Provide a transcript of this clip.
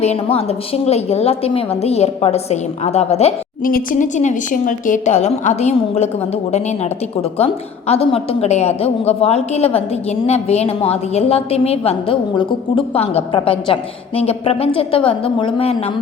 வேணுமோ அந்த விஷயங்களை எல்லாத்தையுமே வந்து ஏற்பாடு செய்யும். அதாவது நீங்கள் சின்ன சின்ன விஷயங்கள் கேட்டாலும் அதையும் உங்களுக்கு வந்து உடனே நடத்தி கொடுக்கும். அது மட்டும் கிடையாது, உங்கள் வாழ்க்கையில் வந்து என்ன வேணுமோ அது எல்லாத்தையுமே வந்து உங்களுக்கு கொடுப்பாங்க பிரபஞ்சம். நீங்கள் பிரபஞ்சத்தை வந்து முழுமையாக.